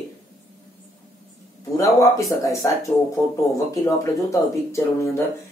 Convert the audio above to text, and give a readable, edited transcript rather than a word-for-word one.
પુરાવો આપી શકાય, સાચો ખોટો. વકીલો આપણે જોતા હોય પિક્ચરોની અંદર.